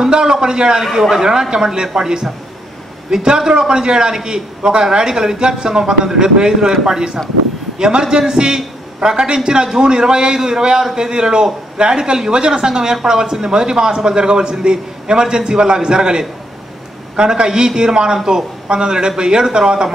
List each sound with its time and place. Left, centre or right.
0.1 s a man's voice: right
8.2 s a man's voice: right
17.5 s a man's voice: right